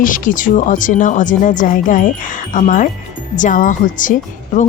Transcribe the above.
বেশ কিছু অচেনা অজানা জায়গায় আমার যাওয়া হচ্ছে এবং।